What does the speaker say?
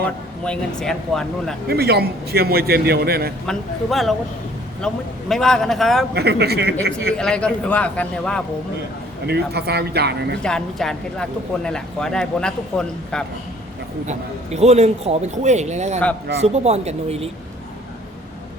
มวยเงินแสนก่อนนู่นน่ะ นี่ไม่ยอมเชียร์มวยเจนเดียวเนี่ยนะ มันคือว่าเราไม่ว่ากันนะครับ FC อะไรก็ไม่ว่ากันเนี่ยว่าผม อันนี้ทัศนวิจารณ์นะ วิจารณ์เพชรรักทุกคนนั่นแหละขอได้โบนัสทุกคนครับ คู่ต่อมา อีกคู่หนึ่งขอเป็นคู่เอกเลยแล้วกัน ครับ ซูเปอร์บอลกับโนอิริ